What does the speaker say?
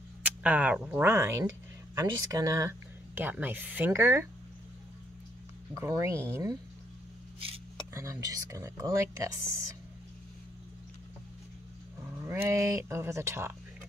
Rind, I'm just gonna get my finger green and I'm just gonna go like this, right over the top.